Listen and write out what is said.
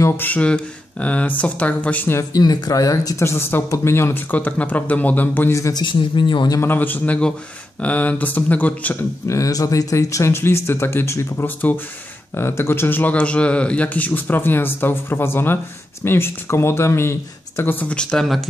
Przy softach właśnie w innych krajach, gdzie też został podmieniony tylko tak naprawdę modem, bo nic więcej się nie zmieniło. Nie ma nawet żadnego dostępnego, żadnej tej change listy takiej, czyli po prostu tego changeloga, że jakieś usprawnienia zostały wprowadzone. Zmienił się tylko modem i z tego, co wyczytałem na